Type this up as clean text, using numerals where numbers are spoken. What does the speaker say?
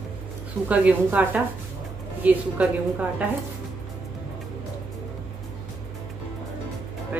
सूखा गेहूं का आटा, ये सूखा गेहूं का आटा है।